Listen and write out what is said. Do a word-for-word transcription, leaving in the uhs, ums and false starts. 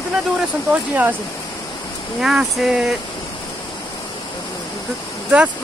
कितना दूर है संतोष जी यहाँ से? यहाँ से दस।